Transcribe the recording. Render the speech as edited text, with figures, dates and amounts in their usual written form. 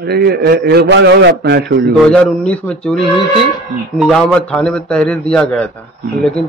अरे ये एक बार और अपना चोरी 2019 में चोरी हुई थी, निजामाबाद थाने में तहरीर दिया गया था, लेकिन।